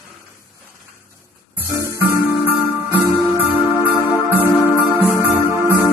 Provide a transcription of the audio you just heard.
(no speech)